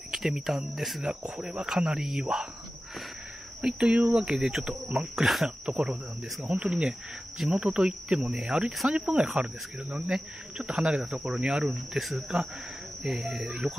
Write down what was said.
来てみたんですが、これはかなりいいわ。はい、というわけで、ちょっと真っ暗なところなんですが、本当にね、地元といってもね、歩いて30分ぐらいかかるんですけどね、ちょっと離れたところにあるんですが、横